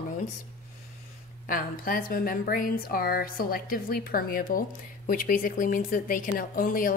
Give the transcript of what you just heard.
Hormones. Plasma membranes are selectively permeable, which basically means that they can only